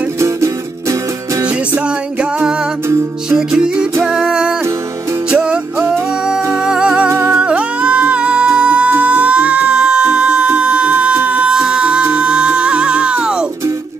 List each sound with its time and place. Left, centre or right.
0.2 s music: right
1.4 s music: centre
7.1 s music: right
7.3 s music: centre